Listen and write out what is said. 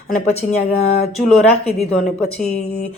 અને પછી ત્યાં ચૂલો રાખી દીધો અને પછી.